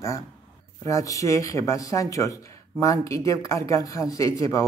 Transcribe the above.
რაც შეეხება სანჩოს, მან კიდევ კარგან ხანს ეძება.